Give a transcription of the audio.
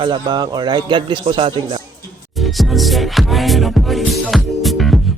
Alabang. Alright, God bless po sa ating lahat. Sunset high and our bodies low.